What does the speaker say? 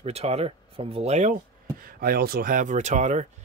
Retarder from Vallejo. I also have a retarder.